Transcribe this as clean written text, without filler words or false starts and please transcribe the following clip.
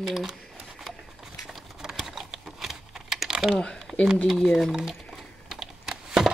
In the.